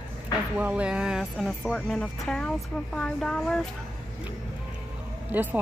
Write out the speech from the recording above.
As well as an assortment of towels for $5. This one.